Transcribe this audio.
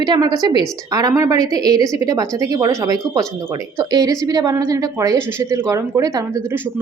এটা আমার কাছে বেস্ট। আর আমার বাড়িতে এই রেসিপিটা বাচ্চা থেকে বড় সবাই খুব পছন্দ করে। তো এই রেসিপিটা বানানোর জন্য একটা কড়াইয়ে সর্ষের তেল গরম করে তার মধ্যে দুটো শুকনো